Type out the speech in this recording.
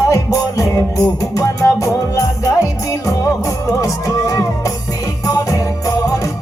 বলে বহু বানাবো, লাগাই দিল হুলস্থুল। কলের কল।